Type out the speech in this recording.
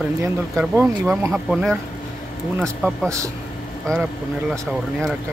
Prendiendo el carbón y vamos a poner unas papas para ponerlas a hornear acá.